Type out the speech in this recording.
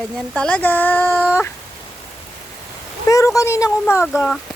Ganyan talaga. Pero kaninang umaga,